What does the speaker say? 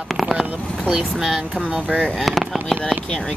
Before the policeman come over and tell me that I can't